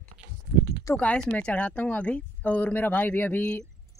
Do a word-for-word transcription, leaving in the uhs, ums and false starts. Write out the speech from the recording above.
तो गाइस मैं चढ़ाता हूँ अभी, और मेरा भाई भी अभी।